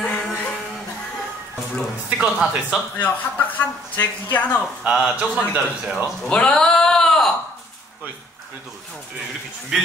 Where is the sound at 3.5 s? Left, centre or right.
Left.